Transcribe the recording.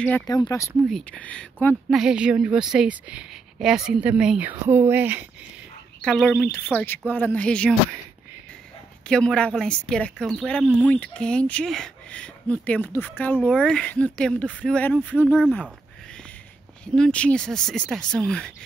E até um próximo vídeo. Quanto na região de vocês é assim também, ou é calor muito forte igual lá na região que eu morava lá em Siqueira Campo, era muito quente no tempo do calor, no tempo do frio era um frio normal. Não tinha essa estação.